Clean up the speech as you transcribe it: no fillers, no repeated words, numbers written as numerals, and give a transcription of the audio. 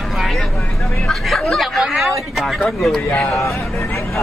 Xin chào mọi người. Và có người.